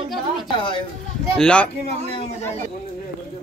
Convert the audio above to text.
ला।